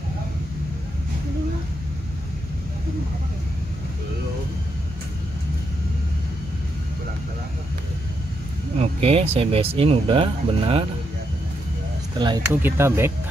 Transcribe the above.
Oke, CBS in udah benar. Setelah itu kita back.